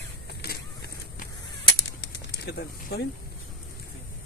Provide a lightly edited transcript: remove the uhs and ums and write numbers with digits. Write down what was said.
¿Qué tal? ¿Todo bien?